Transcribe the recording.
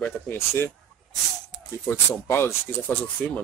Aberto a conhecer. Quem for de São Paulo, se quiser fazer o filme, mano.